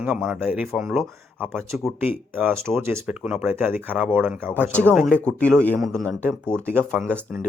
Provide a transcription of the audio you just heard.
మన డైరీ ఫామ్లో ఆ పచ్చి కుట్టి స్టోర్ చేసి పెట్టుకున్నప్పుడు అయితే అది ఖరాబ్ అవడానికి అవకాశం. పచ్చిగా ఉండే కుట్టిలో ఏముంటుందంటే పూర్తిగా ఫంగస్ నిండి.